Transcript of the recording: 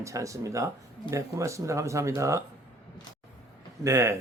않습니다. 네, 고맙습니다. 감사합니다. 네.